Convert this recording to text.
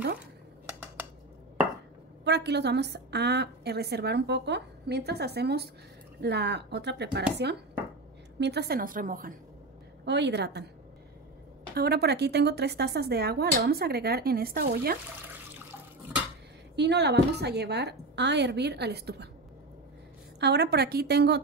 Por aquí los vamos a reservar un poco mientras hacemos la otra preparación, mientras se nos remojan o hidratan. Ahora por aquí tengo 3 tazas de agua, la vamos a agregar en esta olla y nos la vamos a llevar a hervir a la estufa. Ahora por aquí tengo